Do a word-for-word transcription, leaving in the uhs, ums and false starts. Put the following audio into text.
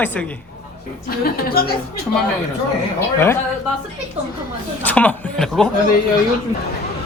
있어 여기. 천만 명이라서. 네? 나, 나 스피도 엄청 많이 해. 천만 명이라고? 근데 야, 이거 좀.